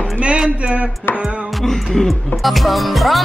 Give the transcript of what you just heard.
Man down.